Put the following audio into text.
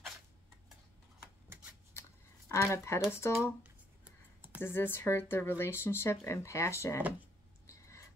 On a pedestal? Does this hurt the relationship and passion?